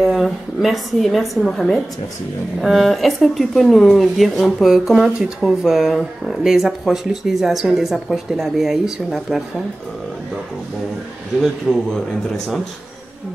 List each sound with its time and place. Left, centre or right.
0.0 s speech: centre
11.7 s speech: centre